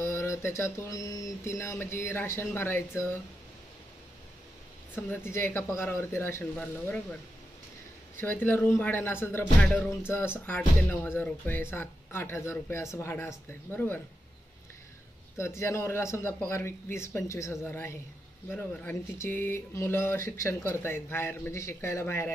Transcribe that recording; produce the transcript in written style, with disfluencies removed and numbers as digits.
तर त्याच्यातून तिनं म्हणजे राशन भरायचं, समजा तिच्या एका पगारावरती राशन भरलं, बरोबर. शिवाय तिला रूम भाड्यानं असेल तर भाडं रूमचं असं 8 ते 9 हजार रुपये, 7-8 हजार रुपये असं भाडं असतंय, बरोबर. तर तिच्या नवऱ्याला समजा पगार 20-25 हजार आहे, बरोबर. आणि तिची मुलं शिक्षण करतायत बाहेर, म्हणजे शिकायला बाहेर.